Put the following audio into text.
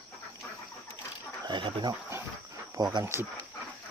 ไปครับพี่น้อง พ้อกันคลิป